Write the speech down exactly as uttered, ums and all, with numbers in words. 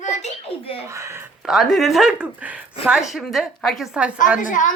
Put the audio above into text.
Böyle değil miydi? Anne neden kız? Say şimdi. Herkes saysın anne. Arkadaşlar.